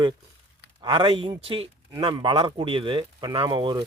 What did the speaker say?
அரை இன்ச்சு இன்னும் வளரக்கூடியது. இப்போ நாம் ஒரு